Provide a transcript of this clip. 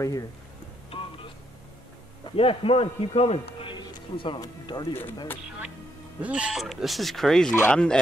Right here. Yeah, come on, keep coming. Someone's having a darty right there. This is crazy. I'm.